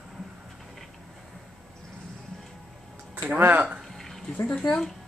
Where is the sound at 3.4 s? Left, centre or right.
Right.